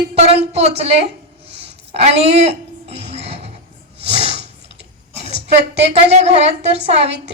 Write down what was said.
इथपर्यंत पोचले आणि प्रत्येकाच्या घरात तर सावित्री.